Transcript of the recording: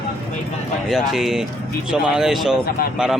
Ayan si so mga guys, so para